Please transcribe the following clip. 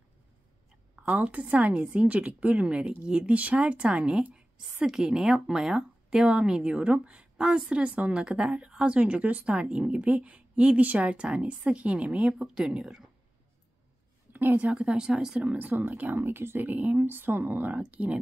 6 tane zincirlik bölümlere 7'şer tane sık iğne yapmaya devam ediyorum. Ben sıra sonuna kadar az önce gösterdiğim gibi 7'şer tane sık iğnemi yapıp dönüyorum. Evet arkadaşlar, sıramın sonuna gelmek üzereyim. Son olarak yine